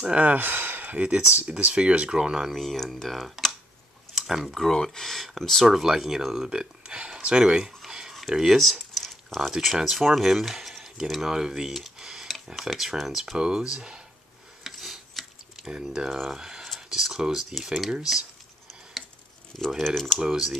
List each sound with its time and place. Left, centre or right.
0.0 s speech: right
2.4 s speech: centre
4.6 s speech: centre
7.8 s a sound: centre
9.5 s speech: centre
11.3 s a sound: centre
12.4 s speech: centre
14.6 s a sound: centre
15.6 s speech: centre
16.3 s a sound: centre
16.7 s speech: centre
19.8 s speech: centre
20.2 s speech: centre